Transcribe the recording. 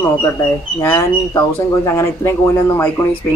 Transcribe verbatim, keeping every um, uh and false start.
നോക്കട്ടെ. ഞാൻ thousand coins അങ്ങനെ ഇത്രയും കോയിനൊന്നും ഐക്കോണിക് സ്പെൻഡ്.